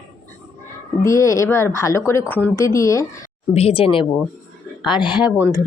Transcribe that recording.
দিয়ে এবার ভালো করে খুন্তি দিয়ে ভেজে নেব। আর হ্যাঁ বন্ধুরা।